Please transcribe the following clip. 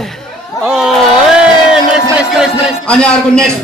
Oh, nice, nice, nice, nice. अनि अर्को next.